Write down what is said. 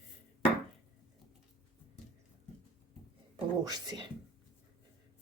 По ложці.